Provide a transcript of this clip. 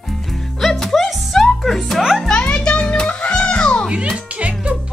Let's play soccer, son! But I don't know how! You just kick the